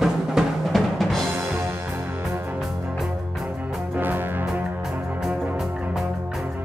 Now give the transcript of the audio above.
(no speech)